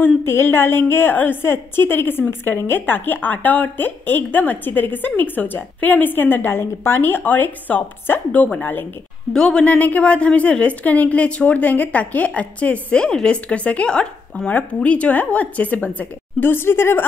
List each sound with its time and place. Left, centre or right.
0.2 s a woman's voice: left
1.4 s a woman's voice: left
9.3 s speech: centre; by 17.0 s left